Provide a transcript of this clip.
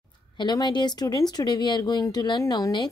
Hello my dear students, today we are going to learn Navneet.